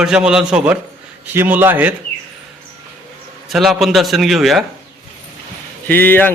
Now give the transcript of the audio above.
मुलांसोबत ही मुलं आहेत. चला, आपण दर्शन घेऊया. ही.